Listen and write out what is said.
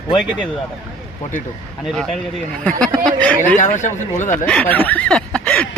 वय किती आहे तुझं आता? 42. आणि रिटायर कधी घेणार? गेल्या 4 वर्षापासून बोलत आलोय पण.